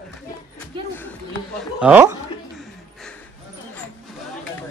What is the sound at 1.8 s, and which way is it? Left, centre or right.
Speech, centre.